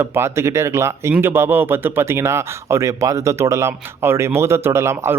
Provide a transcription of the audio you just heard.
பார்த்துக்கிட்டே இருக்கலாம். இங்கே பாபாவை பார்த்து பார்த்தீங்கன்னா அவருடைய பாதத்தை தொடலாம், அவருடைய முகத்தை தொடலாம்.